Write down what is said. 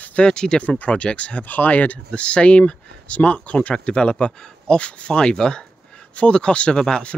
30 different projects have hired the same smart contract developer off Fiverr for the cost of about